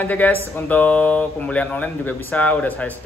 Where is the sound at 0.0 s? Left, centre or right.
Centre.